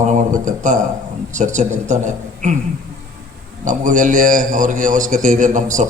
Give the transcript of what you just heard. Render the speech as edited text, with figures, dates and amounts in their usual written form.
ಮಾಡಬೇಕಂತ ಒಂದು ಚರ್ಚೆ ನಡೀತಾನೆ. ನಮಗೂ ಎಲ್ಲಿ ಅವ್ರಿಗೆ ಅವಶ್ಯಕತೆ ಇದೆ, ನಮ್ಮ.